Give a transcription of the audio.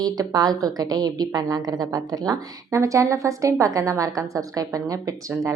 பால் கொழுக்கட்டை எப்படி பண்ணலாங்கிறத பார்த்துடலாம். நம்ம சேனலை ஃபஸ்ட் டைம் பார்க்கறதா மறக்காமல் சப்ஸ்கிரைப் பண்ணுங்கள். பிடிச்சிருந்தா.